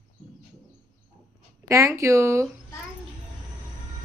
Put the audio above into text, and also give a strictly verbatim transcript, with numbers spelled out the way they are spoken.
Thank you.